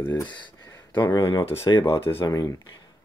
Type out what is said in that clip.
This. Don't really know what to say about this. I mean,